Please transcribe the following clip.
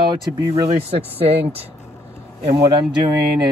To be really succinct in what I'm doing.